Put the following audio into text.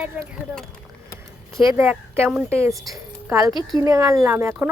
খেয়ে দেখ কেমন টেস্ট। কালকে কিনে আনলাম, এখনো।